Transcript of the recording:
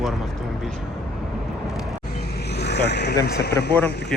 Автомобіль. Так, пройдемося прибором, такий.